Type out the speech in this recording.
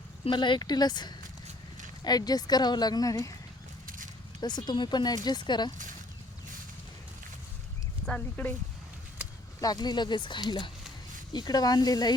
मला एकटीलाच ॲडजस्ट करावं लागणार आहे, तसं तुम्ही पण ॲडजस्ट करा. चाल इकडे, लागली लगेच खायला. इकडं बांधलेलं आहे.